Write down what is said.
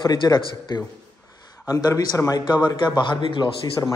Fridge रख सकते हो। अंदर भी सनमाइका वर्क है, बाहर भी ग्लॉसी।